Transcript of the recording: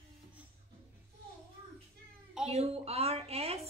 Q, R, S.